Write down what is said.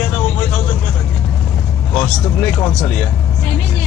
कौस्तुभ ने कौन सा लिया है?